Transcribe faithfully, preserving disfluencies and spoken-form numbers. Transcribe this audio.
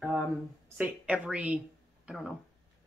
Um, say every, I don't know,